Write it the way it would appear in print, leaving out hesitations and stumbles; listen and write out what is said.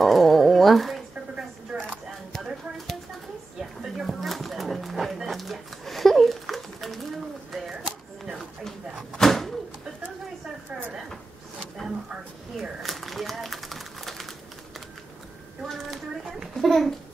Oh. Rates for Progressive Direct and other car insurance companies? Yes. But you're Progressive and they're them. Yes. Are you there? No. Are you them? But those rates are for them. So them are here. Yes. You want to run through it again?